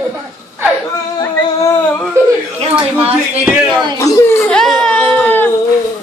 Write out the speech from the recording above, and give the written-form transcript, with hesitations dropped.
Kill him, Austin, kill him.